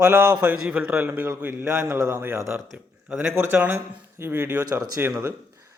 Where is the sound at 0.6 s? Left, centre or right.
Centre; by 2.0 s right.